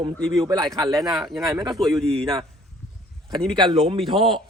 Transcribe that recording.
ผมรีวิวไปหลายคันแล้วนะ ยังไงแม่งก็สวยอยู่ดีนะ คันนี้มีการล้มมีท่อ